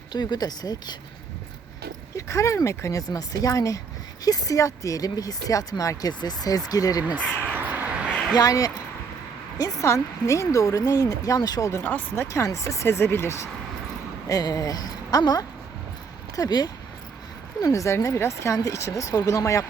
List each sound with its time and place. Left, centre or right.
0.1 s speech: left
2.1 s speech: left
6.1 s speech: left
7.4 s crow: right
8.4 s speech: left
11.8 s speech: left
12.4 s speech: left
14.3 s speech: left
17.6 s speech: left